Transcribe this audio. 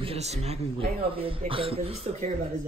You gotta smack me with I ain't gonna be a dickhead because we still care about his.